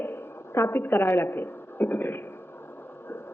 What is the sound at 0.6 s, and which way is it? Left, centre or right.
A woman's voice, left.